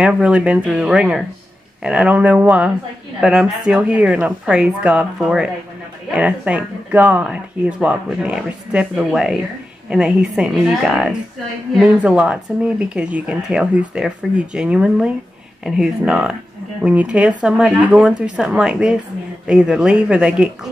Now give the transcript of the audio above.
I've really been through the wringer, and I don't know why, but I'm still here, and I praise God for it. And I thank God He has walked with me every step of the way, and that He sent me you guys. It means a lot to me because you can tell who's there for you genuinely and who's not. When you tell somebody you're going through something like this, they either leave or they get